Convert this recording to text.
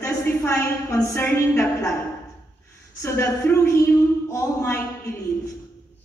Testify concerning that light, so that through him all might believe.